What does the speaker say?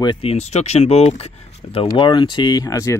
With the instruction book, the warranty, as you'd